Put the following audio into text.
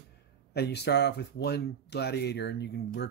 And you start off with one gladiator and you can work